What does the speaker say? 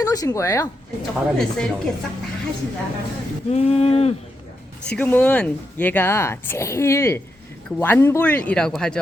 해놓으신 거예요? 조금 해서 이렇게 싹 다 하신 거야. 지금은 얘가 제일 그 완볼이라고 하죠.